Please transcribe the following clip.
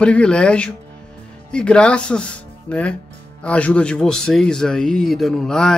Privilégio. E graças, né, à ajuda de vocês aí, dando like.